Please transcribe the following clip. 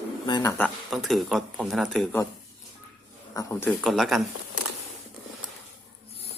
ไม่หนักอะต้องถือกด ผมถนัดถือกด อ่ะผมถือกดแล้วกัน